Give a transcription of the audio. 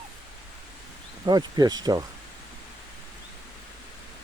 Chodź, pieszczoch.